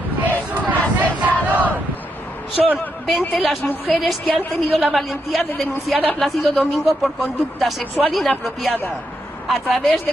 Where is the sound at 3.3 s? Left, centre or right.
Centre.